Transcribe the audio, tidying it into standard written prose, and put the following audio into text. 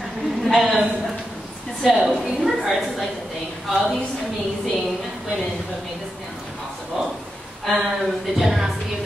So Greenwork Arts would like to thank all these amazing women who have made this panel possible. The generosity of